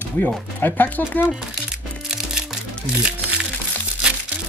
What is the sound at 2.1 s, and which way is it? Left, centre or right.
Music, centre.